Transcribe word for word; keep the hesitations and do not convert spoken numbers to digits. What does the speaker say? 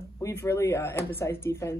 We've really uh, emphasized defense.